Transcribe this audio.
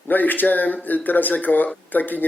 No i chciałem teraz jako taki